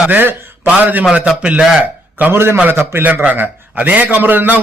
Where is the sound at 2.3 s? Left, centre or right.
Right.